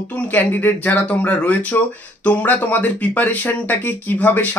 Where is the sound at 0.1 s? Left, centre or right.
Left.